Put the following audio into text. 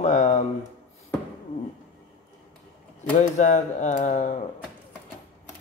Mà gây ra.